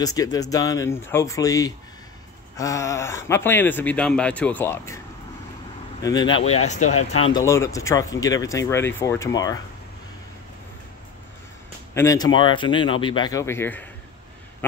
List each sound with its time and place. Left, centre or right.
0.0 s speech: centre
6.0 s speech: centre
7.3 s speech: centre
11.9 s speech: centre
14.6 s a sound: centre